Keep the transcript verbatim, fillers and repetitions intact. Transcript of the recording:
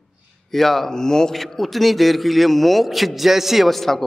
या मोक्ष उतनी देर के लिए मोक्ष जैसी अवस्था को।